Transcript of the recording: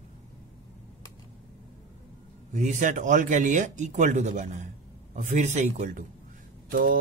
Reset all के लिए equal to दबाना है और फिर से इक्वल टू। तो।